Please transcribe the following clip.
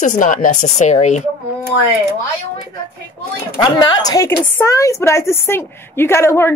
Is not necessary. Come on. Why you always gotta take William's I'm not taking sides, but I just think you got to learn.